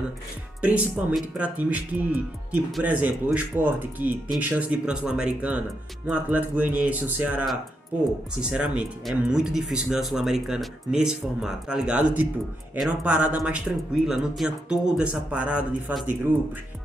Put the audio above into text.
Principalmente para times que, tipo, por exemplo, o Sport, que tem chance de ir para a Sul-Americana, um Atlético Goianiense, um Ceará. Pô, sinceramente, é muito difícil ganhar a Sul-Americana nesse formato, tá ligado? Tipo, era uma parada mais tranquila, não tinha toda essa parada de fase de grupos.